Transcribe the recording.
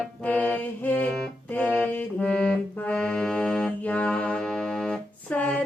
एहे तेरी बरिया।